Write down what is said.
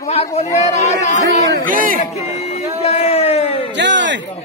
बोलिए राजा की जय। जय।